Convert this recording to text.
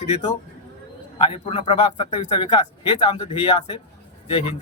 देतो आणि पूर्ण प्रभाग 27चा विकास हेच आमचं ध्येय असेल. जय हिंद.